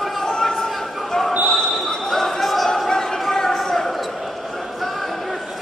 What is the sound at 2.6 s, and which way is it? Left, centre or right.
Chatter, centre.